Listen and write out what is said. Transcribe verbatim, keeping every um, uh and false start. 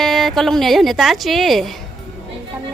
Có lông này người ta chứ.